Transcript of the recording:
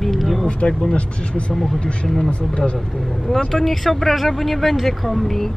Nie mów tak, bo nasz przyszły samochód już się na nas obraża w tym momencie. No to niech się obraża, bo nie będzie kombi.